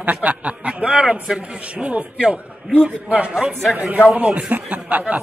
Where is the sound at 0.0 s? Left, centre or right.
Right.